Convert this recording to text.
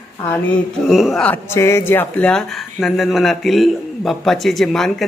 आणि आजचे जे आपल्या नंदनवनातील बाप्पाचे जे मानकरी.